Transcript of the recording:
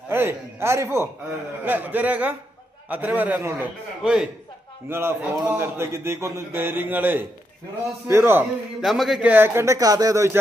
ഏയ് ആരിഫോ ചെറിയാക്ക അത്രേ പറയാനുള്ളൂ. ഓയ്, നിങ്ങളാ ഫോണൊന്ന് എടുത്തേക്ക് ഇതിക്കൊന്ന് തരിങ്ങളേ. ഫിറോ, നമുക്ക് കേക്കണ്ട കഥ ഏതോ.